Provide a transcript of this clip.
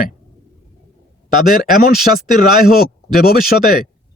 তাদের এমন শাস্তির রায় হোক যে ভবিষ্যতে।